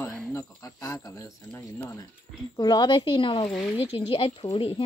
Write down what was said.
Nó có cá cá cả là sao nó nọ nè. Kuv los ob peb fij no los kuv yeej tsis ntsib aib phuv li thiab.